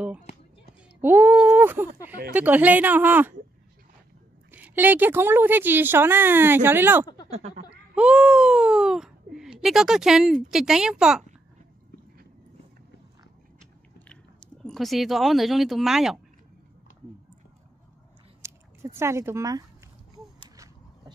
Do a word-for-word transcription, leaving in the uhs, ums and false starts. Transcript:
Ô, tôi có lên nó ha. Lên cái không lưu thế chỉ少呢，小李喽。哦，你个个钱就这样包。可是tôi ông ở trong đi tụi má rồi. Xa đi tụi má.